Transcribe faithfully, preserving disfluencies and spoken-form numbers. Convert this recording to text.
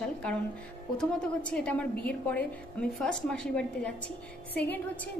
কারণ প্রথমত হচ্ছে এটা আমার বিয়ের পরে আমি ফার্স্ট মাসির বাড়িতে যাচ্ছি, সেকেন্ড হচ্ছে।